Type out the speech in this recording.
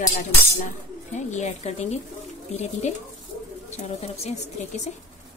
वाला जो मसाला है ये ऐड कर देंगे धीरे धीरे चारों तरफ से इस तरीके से।